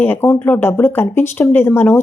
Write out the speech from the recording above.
అకౌంట్లో డబ్బులు కనిపించడం లేదు మనోజ్.